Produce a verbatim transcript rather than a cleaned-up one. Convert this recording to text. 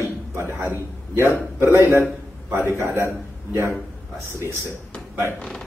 Pada hari yang berlainan, pada keadaan yang selesa. Baik.